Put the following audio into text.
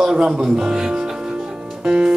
Rambling Boys.